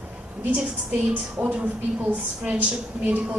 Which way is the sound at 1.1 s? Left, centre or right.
Right.